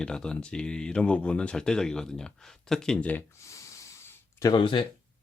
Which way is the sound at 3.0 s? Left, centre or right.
Left.